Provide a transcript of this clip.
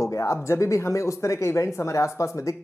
हो गया। अब जब भी हमें उस तरह के इवेंट्स हमारे आसपास में दिखते